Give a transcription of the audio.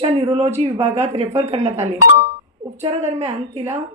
Neurology विभागात refer करण्यात आले. उपचारादरम्यान तिला.